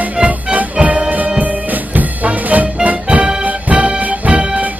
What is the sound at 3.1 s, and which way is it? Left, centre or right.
Music, right.